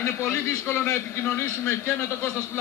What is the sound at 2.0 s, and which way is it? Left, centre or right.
Speech, left.